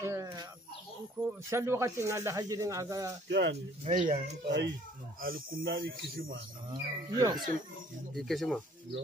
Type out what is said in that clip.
Ko salli waxati nga la hajiri nga ga. Yani. Ay, alkundani kisima. Yo. I kisima.